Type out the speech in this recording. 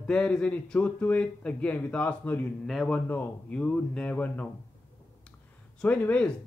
There is any truth to it. Again, with Arsenal, you never know. You never know. So anyways,